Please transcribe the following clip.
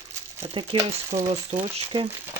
Отакі ось колосочки.